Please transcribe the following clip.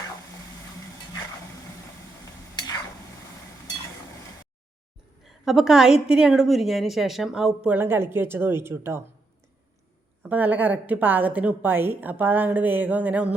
അപ്പോൾ കായ് ഇത്തിരി അങ്ങോട്ട് മുരിഞ്ഞതിന് ശേഷം ആ ഉപ്പുവെള്ളം കലക്കി വെച്ചത് ഒഴിച്ചു കേട്ടോ. അപ്പോൾ നല്ല കറക്റ്റ് പാകത്തിന് ഉപ്പായി. അപ്പോൾ അതങ്ങോട്ട് വേഗം ഇങ്ങനെ ഒന്ന്.